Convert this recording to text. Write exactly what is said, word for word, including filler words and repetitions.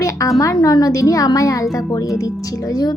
আমার ননদিনী আমায় আলতা পরিয়ে দিচ্ছিল, যেহেতু।